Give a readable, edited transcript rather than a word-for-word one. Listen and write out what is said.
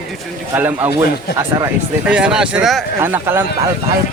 Kalam awal asara street. Ay, ana asara. Ana kalam taal taal.